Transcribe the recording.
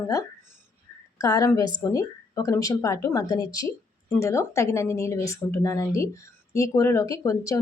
కారం వేసుకొని ఒక నిమిషం పాటు మగ్గనిచ్చి ఇందులో తగినన్ని నీళ్ళు వేసుకుంటున్నానండి. ఈ కూరలోకి కొంచెం.